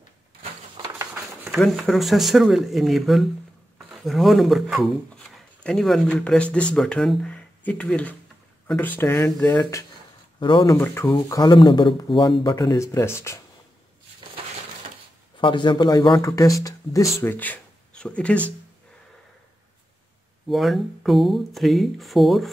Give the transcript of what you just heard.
When processor will enable row number 2, anyone will press this button, it will understand that row number 2, column number 1 button is pressed. For example, I want to test this switch. So it is 1, 2, 3, 4,